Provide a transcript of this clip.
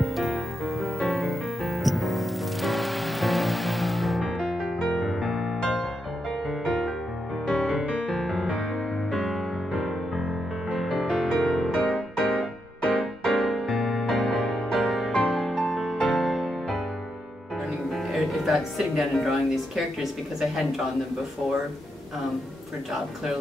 About sitting down and drawing these characters because I hadn't drawn them before for a job, clearly.